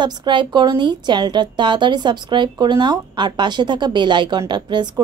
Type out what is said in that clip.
Subscribe করোনি, চ্যানেলটা তাড়াতাড়ি সাবস্ক্রাইব করে নাও আর পাশে থাকা বেল আইকনটা প্রেস।